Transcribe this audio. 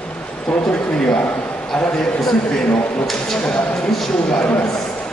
この取り組みにはあられおせんべいの持ち力検証があります。